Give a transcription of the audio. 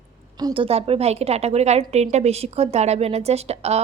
তো তারপরে ভাইকে টাটা করে, কারণ ট্রেনটা বেশিক্ষণ দাঁড়াবে না, জাস্ট।